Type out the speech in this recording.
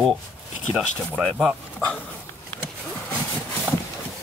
を引き出してもらえば。